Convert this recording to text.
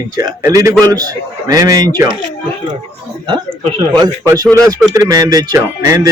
LED bulbs మేము వేయించాం. పశువుల ఆసుపత్రి మేము తెచ్చాం. నేను.